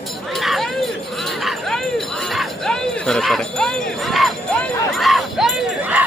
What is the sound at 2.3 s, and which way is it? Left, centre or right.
Music, centre.